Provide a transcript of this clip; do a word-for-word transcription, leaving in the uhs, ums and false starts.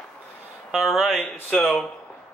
All right, so.